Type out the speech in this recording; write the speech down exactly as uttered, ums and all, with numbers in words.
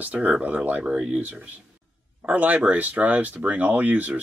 Disturb other library users. Our library strives to bring all users